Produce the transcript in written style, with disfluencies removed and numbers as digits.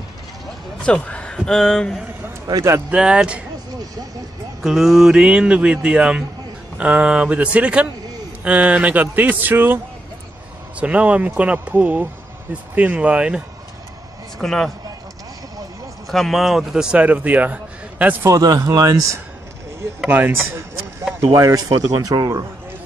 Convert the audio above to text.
So, I got that glued in with the silicone, and I got this through. So now I'm gonna pull this thin line. It's gonna come out to the side of the that's for the lines, the wires for the controller.